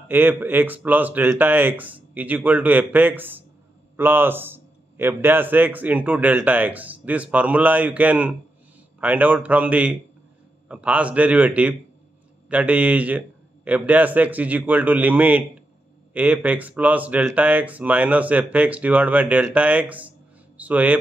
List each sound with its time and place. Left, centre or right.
0.1 s speech: centre